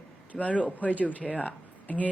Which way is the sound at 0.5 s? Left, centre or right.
Left.